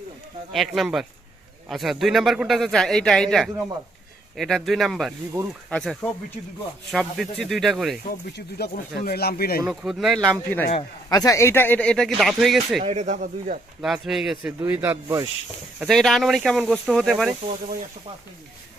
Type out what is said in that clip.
এক নাম্বার। আচ্ছা, দুই নাম্বার কোনটা চাচা? এইটা, এইটা। দুই নম্বর। এটা দুই নাম্বার। জি, গরু। আচ্ছা। সব বিচি দুটো। সব দিচ্ছি দুইটা করে। সব বিচি দুইটা, কোনো ফুল নাই, লাম্পি নাই। কোনো খুদ নাই, লাম্পি নাই। হ্যাঁ। আচ্ছা, এইটা এটা কি দাঁত হয়ে গেছে? হ্যাঁ, এটা দাঁত, দুই দাঁত। দাঁত হয়ে গেছে, দুই দাঁত বয়স। আচ্ছা, এটা আনুমানিক কেমন গোস্ত হতে পারে? গোস্ত হতে পারে 105 কেজি।